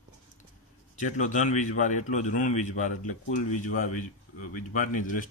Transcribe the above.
જેટલો ધન વીજભાર એટલો જ ઋણ વીજભાર, એટલે કુલ વીજભારની દ્રષ્ટિ.